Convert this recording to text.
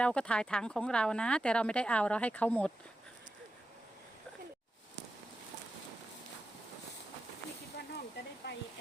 เราก็ถ่ายถังของเรานะ แต่เราไม่ได้เอาเราให้เขาหมด พี่คิดว่าน้องจะได้ไป